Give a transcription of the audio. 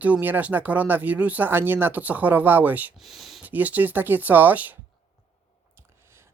Ty umierasz na koronawirusa, a nie na to, co chorowałeś. I jeszcze jest takie coś,